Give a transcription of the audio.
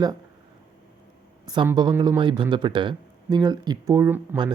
സംഭവങ്ങളുമായി ബന്ധപ്പെട്ട് നിങ്ങൾ ഇപ്പോഴും.